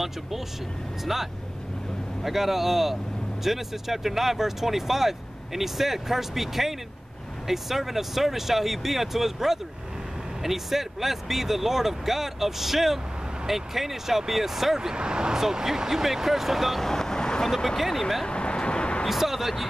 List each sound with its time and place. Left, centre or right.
1.0 s speech: centre
15.0 s speech: right
15.3 s speech: centre
16.8 s vehicle: centre
17.7 s speech: centre
18.2 s vehicle: left
19.0 s speech: centre